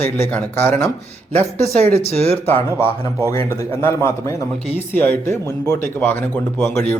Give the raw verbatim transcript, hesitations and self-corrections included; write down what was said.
സൈഡിലേക്കാണ്. കാരണം left side ചേർത്താണ് വാഹനം പോകേണ്ടത്. എന്നാൽ മാത്രമേ നമുക്ക് ഈസി ആയിട്ട് മുൻപോട്ടേക്ക് വാഹനം കൊണ്ടുപോകാൻ കഴിയുള്ളൂ.